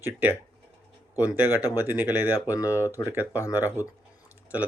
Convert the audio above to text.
चिठ्ठ्या कोणत्या गटामध्ये निघाल्या ते आपण थोडक्यात पाहणार आहोत. चला.